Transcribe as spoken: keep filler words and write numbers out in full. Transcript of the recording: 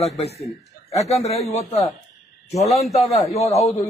ಹೇಳಕ್ ಬಯಸ್ತೀನಿ. ಯಾಕಂದ್ರೆ ಇವತ್ತ ಜ್ವಲಂತ ಅದ ಇವತ್ತು. ಹೌದು.